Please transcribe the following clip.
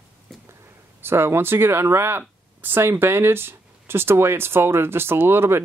So once you get it unwrapped, same bandage, just the way it's folded, just a little bit